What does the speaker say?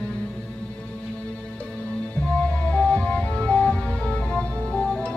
(no speech)